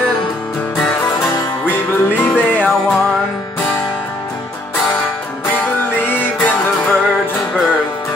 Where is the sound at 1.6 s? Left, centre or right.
Left.